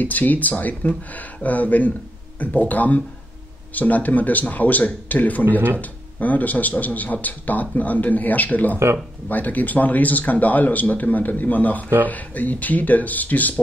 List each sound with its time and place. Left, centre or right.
0.0 s speech: left